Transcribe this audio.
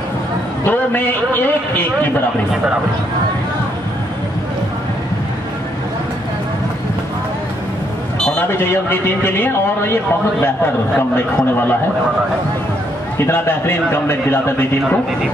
2 में 1-1 की बराबरी होना भी चाहिए उनकी टीम के लिए, और ये बहुत बेहतर कमबैक होने वाला है। कितना बेहतरीन कमबैक दिलाता है टीम को।